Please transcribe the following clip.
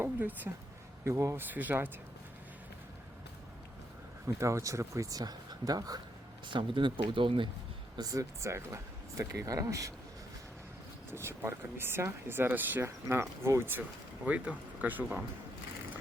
Дороблюється, його освіжать. Металочерепиця дах. Сам будинок побудований з цегли. Ось такий гараж. Тут ще парка місця. І зараз ще на вулицю вийду, покажу вам.